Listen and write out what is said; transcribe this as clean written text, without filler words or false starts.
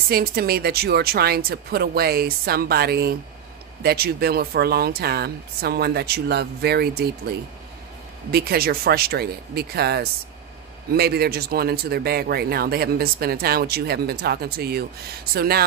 Seems to me that you are trying to put away somebody that you've been with for a long time, someone that you love very deeply, because you're frustrated, because maybe they're just going into their bag right now. They haven't been spending time with you, haven't been talking to you. So now